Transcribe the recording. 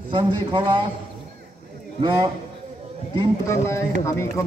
सञ्जय खवास र Tim दललाई हामी।